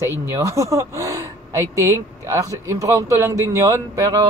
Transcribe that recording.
Sa inyo. I think, actually, impromptu lang din yon, pero